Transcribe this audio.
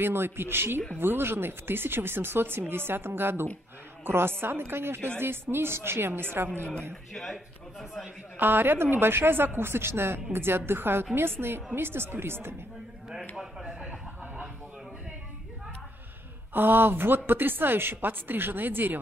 Дровяной печи, выложенной в 1870 году. Круассаны, конечно, здесь ни с чем не сравнимые. А рядом небольшая закусочная, где отдыхают местные вместе с туристами. А вот потрясающе подстриженное дерево.